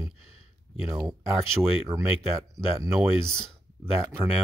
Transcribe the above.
You know, actuate or make that noise that pronounced.